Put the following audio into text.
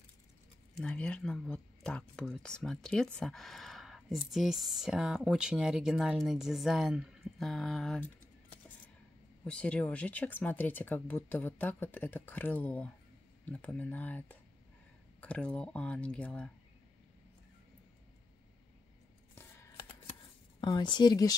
Наверное, вот так будет смотреться. Здесь очень оригинальный дизайн у сережечек. Смотрите, как будто вот так вот это крыло напоминает крыло ангела. Серьги.